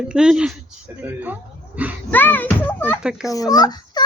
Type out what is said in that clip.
Такий. От така вона.